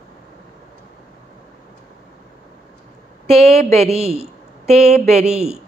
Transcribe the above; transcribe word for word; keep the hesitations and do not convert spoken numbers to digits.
Tayberry, tayberry.